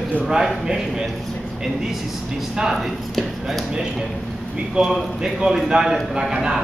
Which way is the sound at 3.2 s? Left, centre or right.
Centre.